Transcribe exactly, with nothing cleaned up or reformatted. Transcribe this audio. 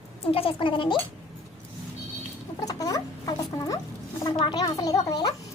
ఇంట్లో చేసుకున్నదేనండి. ఇప్పుడు చక్కగా కలిపేసుకున్నాము. ఇంకా మనకు వాటర్ ఏం అవసరం లేదు. ఒకవేళ.